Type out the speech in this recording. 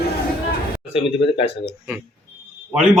समितीमध्ये काय सांगाल? वाळिंब.